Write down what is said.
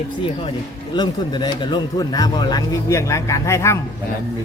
FC เขานี่ลงทุนตัวใดก็ลงทุนนะบ่หลังเวียงหลังการไทยทำ วันนั้นมี